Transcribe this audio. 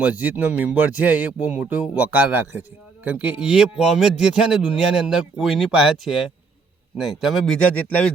મસ્જિદનો member છે એ બહુ મોટું વકાર રાખે છે, કેમ કે એ ફોર્મેટ જે છે ને દુનિયાની અંદર કોઈની પાસે છે નહીં. તમે બીજા જેટલા બી.